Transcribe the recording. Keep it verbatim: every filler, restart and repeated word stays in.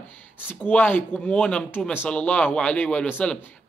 Sikuwahi kumuona Mtume sallallahu alaihi wa sallam.